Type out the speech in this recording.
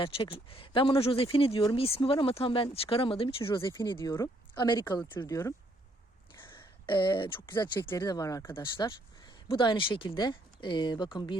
Gerçek. Ben buna Josephine diyorum. Bir ismi var ama tam ben çıkaramadığım için Josephine diyorum. Amerikalı tür diyorum. Çok güzel çiçekleri de var arkadaşlar. Bu da aynı şekilde. Bakın bir.